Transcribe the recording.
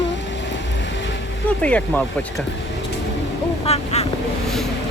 Ну, ти як мавпочка.